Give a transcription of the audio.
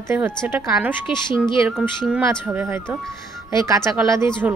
হচ্ছে এটা কানস কি শিঙ্গি, এরকম শিং মাছ হবে হয়তো, এই কাঁচা কলা দিয়ে ঝোল।